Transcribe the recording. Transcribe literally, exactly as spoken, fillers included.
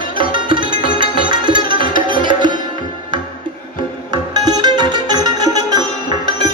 (no speech)